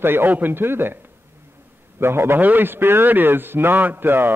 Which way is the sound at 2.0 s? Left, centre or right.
Right.